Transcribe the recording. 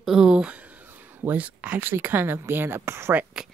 Who was actually kind of being a prick.